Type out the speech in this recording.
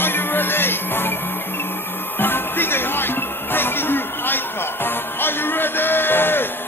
Are you ready? DJ Hype, taking you hyper. Are you ready?